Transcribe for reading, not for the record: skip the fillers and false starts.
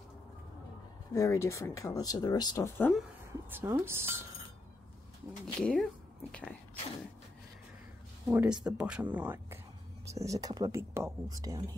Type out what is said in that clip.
Very different colour to the rest of them. It's nice. Thank you. Okay, so what is the bottom like? So there's a couple of big bowls down here.